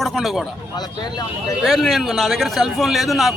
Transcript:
చూడకుండా కూడా. పేర్లు నేను నా దగ్గర సెల్ ఫోన్ లేదు నాకు.